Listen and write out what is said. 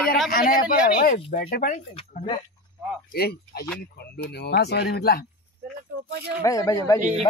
जरा खाना है पर, ओए, बैटरी पाणी। ए, आजे नी खंडू ने। हाँ, सॉरी, मितला। भाई, भाई, भाई।